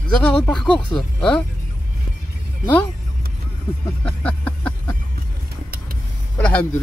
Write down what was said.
Erreurs de parcours, hein? Non? الحمد.